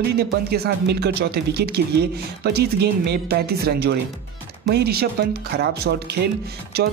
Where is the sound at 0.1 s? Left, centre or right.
Right.